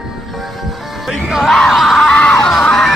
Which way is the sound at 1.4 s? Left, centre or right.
Centre.